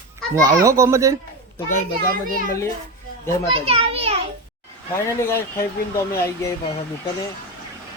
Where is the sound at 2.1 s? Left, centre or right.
Right.